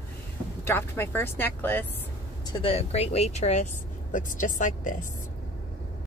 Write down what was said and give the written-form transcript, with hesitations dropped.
Dropped my first necklace to the great waitress. Looks just like this.